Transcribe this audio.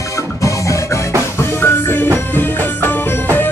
(no speech)